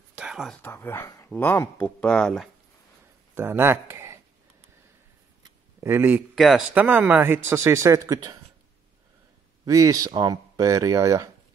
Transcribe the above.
Tää laitetaan vielä lamppu päälle. Tää näkee. Eli tämän mä hitsasin 75 ampeeria ja